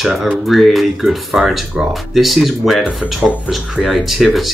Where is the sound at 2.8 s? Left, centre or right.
Centre.